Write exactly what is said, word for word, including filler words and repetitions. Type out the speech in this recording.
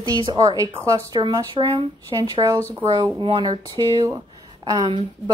These are a cluster mushroom. Chanterelles grow one or two, um, but